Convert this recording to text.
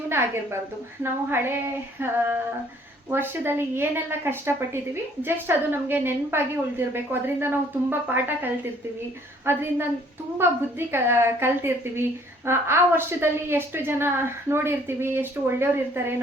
ಜೀವನ ಆಗಿರಬಾರ್ದು. ನಾವು ಹಳೆ ವರ್ಷದಲ್ಲಿ ಏನೆಲ್ಲ ಕಷ್ಟಪಟ್ಟಿದ್ದೀವಿ, ಜಸ್ಟ್ ಅದು ನಮಗೆ ನೆನಪಾಗಿ ಉಳಿದಿರ್ಬೇಕು. ಅದರಿಂದ ನಾವು ತುಂಬ ಪಾಠ ಕಲ್ತಿರ್ತೀವಿ, ಅದರಿಂದ ತುಂಬ ಬುದ್ಧಿ ಕಲ್ತಿರ್ತೀವಿ. ಆ ವರ್ಷದಲ್ಲಿ ಎಷ್ಟು ಜನ ನೋಡಿರ್ತೀವಿ, ಎಷ್ಟು ಒಳ್ಳೆಯವ್ರು ಇರ್ತಾರೆ.